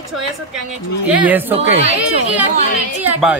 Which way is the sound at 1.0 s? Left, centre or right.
Centre.